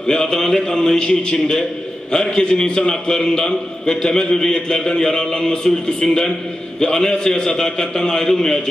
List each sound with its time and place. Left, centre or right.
0.0 s a man's voice: centre